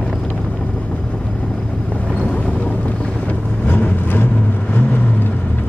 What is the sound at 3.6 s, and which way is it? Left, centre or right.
Vehicle, left.